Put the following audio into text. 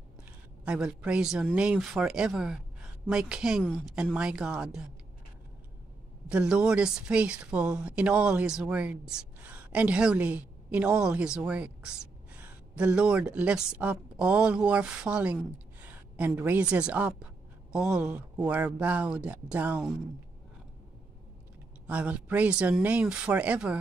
I will praise your name forever, my King and my God. The Lord is faithful in all his words, and holy in all his works. The Lord lifts up all who are falling, and raises up all who are bowed down. I will praise your name forever.